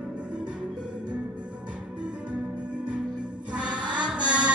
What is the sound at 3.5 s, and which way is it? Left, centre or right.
Music, right.